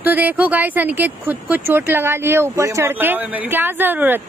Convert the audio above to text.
तो देखो गाइस, अनिकेत खुद को चोट लगा ली है ऊपर चढ़ के। क्या जरूरत?